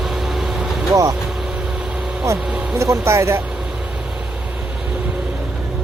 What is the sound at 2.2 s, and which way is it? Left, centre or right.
Speech, right.